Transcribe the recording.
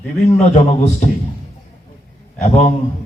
বিভিন্ন জনগোষ্ঠী এবং